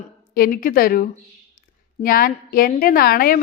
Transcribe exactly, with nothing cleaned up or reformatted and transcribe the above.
എനിക്ക് തരൂ. ഞാൻ എന്റെ നാണയം.